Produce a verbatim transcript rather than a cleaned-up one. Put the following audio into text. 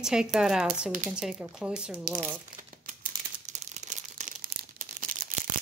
Take that out so we can take a closer look.